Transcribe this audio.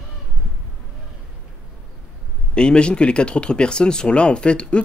Et imagine que les 4 autres personnes sont là en fait, eux,